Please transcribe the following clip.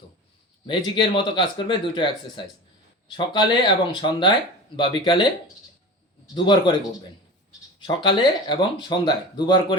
ম্যাজিকের মতো কাজ করবে দুটো এক্সারসাইজ। সকালে এবং সন্ধ্যায় বা বিকালে দুবার করে করবেন। সকালে এবং সন্ধ্যায় দুবার করে।